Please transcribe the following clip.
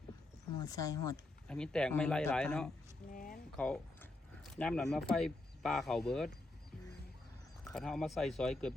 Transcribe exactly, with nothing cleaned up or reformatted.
มอไซค์หด อันนี้แตกไม่ไล่หลายเนาะ แม่น เขาน้ำนั้นมาไฟปลาเขาเบิด คันเฮามาใส่ซอยเกิด